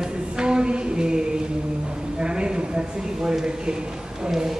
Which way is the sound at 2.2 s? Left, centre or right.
Right.